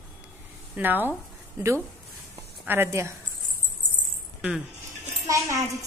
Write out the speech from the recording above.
Now do Aradhya. It's my magic.